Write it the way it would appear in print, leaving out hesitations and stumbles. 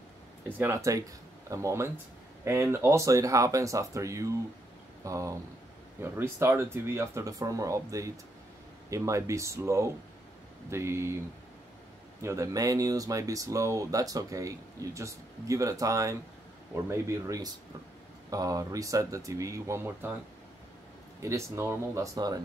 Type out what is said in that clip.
It's gonna take a moment. And also it happens after you restart the TV after the firmware update. It might be slow. The menus might be slow. That's okay. You just give it a time, or maybe reset the TV one more time. It is normal. That's not an